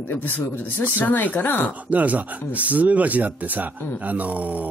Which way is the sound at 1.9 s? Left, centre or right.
Right.